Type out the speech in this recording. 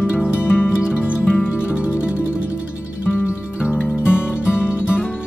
(no speech)